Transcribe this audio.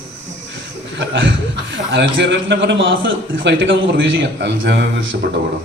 അലൻസിയറേട്ടനെ പോലെ മാസ് ഫൈറ്റൊക്കെ നമുക്ക് പ്രതീക്ഷിക്കാം. അലൻചേട്ടന് ഇഷ്ടപ്പെട്ട പടം.